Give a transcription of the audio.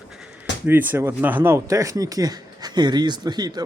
Дивіться, от нагнав техніки різної.